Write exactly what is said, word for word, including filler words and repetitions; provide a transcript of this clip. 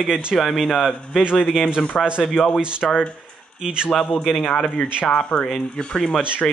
Good too. I mean, uh, visually the game's impressive. You always start each level getting out of your chopper, and you're pretty much straight.